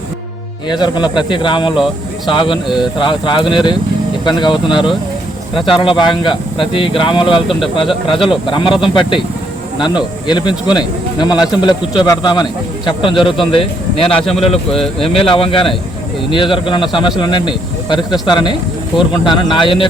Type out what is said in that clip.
నియోజకవర్గంలో ప్రతి గ్రామంలో త్రాగునీరు ఇబ్బందిగా అవుతున్నారు. ప్రచారంలో భాగంగా ప్రతి గ్రామంలో వెళ్తుంటే ప్రజలు బ్రహ్మరథం పట్టి నన్ను గెలిపించుకుని మిమ్మల్ని అసెంబ్లీలో కూర్చోబెడతామని చెప్పడం జరుగుతుంది. నేను అసెంబ్లీలో ఎమ్మెల్యే అవ్వగానే నియోజకవర్గంలో ఉన్న సమస్యలన్నింటినీ పరిష్కరిస్తారని కోరుకుంటున్నాను. నా ఎన్నిక.